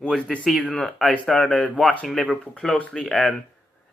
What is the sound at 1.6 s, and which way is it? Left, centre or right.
Speech, left.